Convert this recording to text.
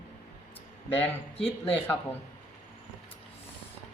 แดงจี๊ดเลยครับผม